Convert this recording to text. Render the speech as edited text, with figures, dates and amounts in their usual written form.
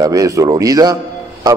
La vez dolorida.